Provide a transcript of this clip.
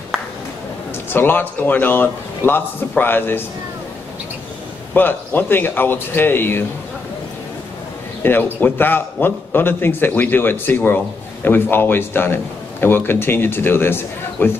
So lots going on, lots of surprises. But one thing I will tell you, you know, without one of the things that we do at SeaWorld, and we've always done it, and we'll continue to do this, with